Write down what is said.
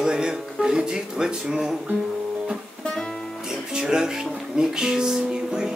Человек глядит во тьму, день вчерашний, миг счастливый.